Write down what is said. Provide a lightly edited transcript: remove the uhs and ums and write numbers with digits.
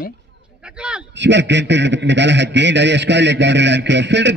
इस बार गेंद पर निकाला है, गेंद आई square leg boundary line की ओर, फील्डर।